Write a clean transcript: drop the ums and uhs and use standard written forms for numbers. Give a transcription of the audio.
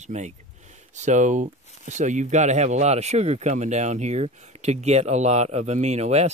Make. So you've got to have a lot of sugar coming down here to get a lot of amino acids.